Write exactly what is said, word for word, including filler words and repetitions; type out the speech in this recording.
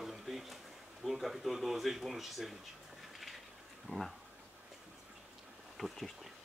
unu, bun, capitolul douăzeci, bunuri și servicii. Da. Turcești.